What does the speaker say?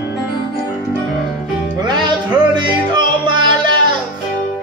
Well, I've heard it all my life.